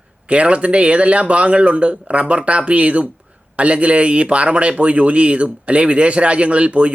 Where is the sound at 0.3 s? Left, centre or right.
Right.